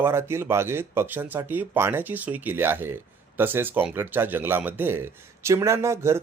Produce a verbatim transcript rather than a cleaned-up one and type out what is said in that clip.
आवारातील बागेत पक्ष्यांसाठी पाण्याची सोय केली आहे. तसेच कॉन्क्रीटच्या जंगलामध्ये चिमण्यांना घर.